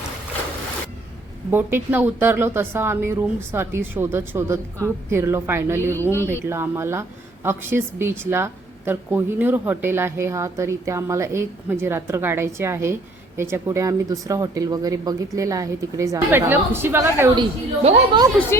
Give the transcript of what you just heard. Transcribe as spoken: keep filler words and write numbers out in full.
बोटीतनं उतरलो तसं आम्ही रूमसाठी शोधत शोधत खूप फिरलो. फायनली रूम भेटला आम्हाला अक्षिस बीचला. तर कोहिनूर हॉटेल आहे हा. तर इथे आम्हाला एक म्हणजे रात्र काढायची आहे. याच्या पुढे आम्ही दुसरं हॉटेल वगैरे बघितलेलं आहे, तिकडे जाणार आहोत. भेटलं. खुशी बघा केवढी. बघू बघू खुशी.